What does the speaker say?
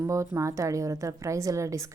ತುಂಬ ಹೊತ್ತು ಮಾತಾಡಿ ಅವ್ರ ಹತ್ರ ಪ್ರೈಸ್ ಎಲ್ಲ ಡಿಸ್ಕಸ್.